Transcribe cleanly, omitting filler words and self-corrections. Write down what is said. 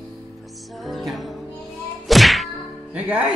Okay guys.